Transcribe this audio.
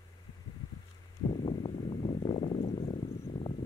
(no speech)